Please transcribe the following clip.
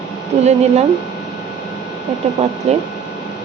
তুলে নিলাম একটা পাত্রে।